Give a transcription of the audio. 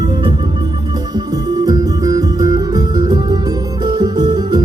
(no speech)